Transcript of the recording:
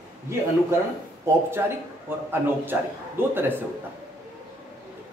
ये अनुकरण औपचारिक और अनौपचारिक दो तरह से होता है।